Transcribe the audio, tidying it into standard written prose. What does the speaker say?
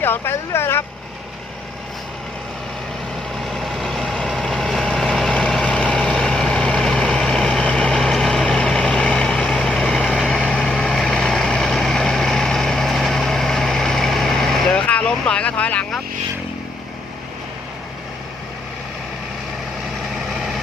กี่ยวไปเรื่อยๆนะครับ เจอค่าล้มหน่อยก็ถอยหลังครับ